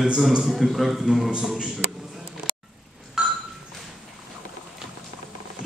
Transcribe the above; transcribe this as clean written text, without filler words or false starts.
Це наступний проект під номером 44.